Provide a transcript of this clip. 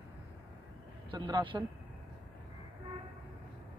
चंद्रासन।